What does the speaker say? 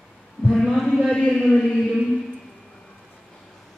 ഭരണാധികാരി എന്ന നിലയിലും.